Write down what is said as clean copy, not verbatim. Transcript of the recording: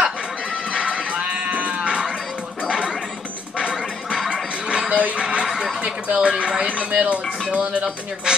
Wow. Even though you used your kick ability right in the middle, it still ended up in your goal.